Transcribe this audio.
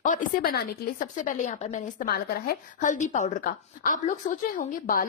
और इसे बनाने के लिए सबसे पहले यहाँ पर मैंने इस्तेमाल करा है हल्दी पाउडर का। आप लोग सोच रहे होंगे बाल।